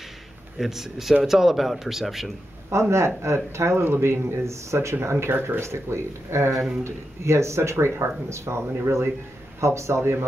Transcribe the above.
It's all about perception. On that, Tyler Labine is such an uncharacteristic lead, and he has such great heart in this film, and he really helps sell the